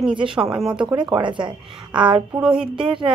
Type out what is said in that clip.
নিজের সময় মতো করে করা যায়। আর পুরোহিতদের